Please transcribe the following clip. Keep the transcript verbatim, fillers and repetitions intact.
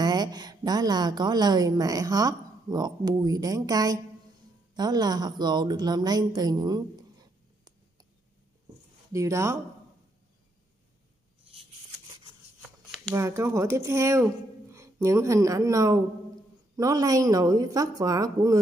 Mẹ, đó là có lời mẹ hát ngọt bùi đắng cay. Đó là hạt gạo được làm nên từ những điều đó. Và câu hỏi tiếp theo, những hình ảnh nào nó lên nỗi vất vả của người.